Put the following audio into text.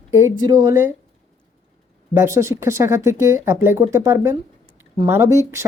80 হলে ব্যবসা শিক্ষা শাখা থেকে অ্যাপ্লাই করতে পারবেন। মানবিক।